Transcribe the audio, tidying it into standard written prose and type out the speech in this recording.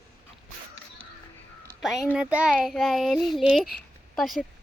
ഇന്നത്തെ വയലിൽ പശു.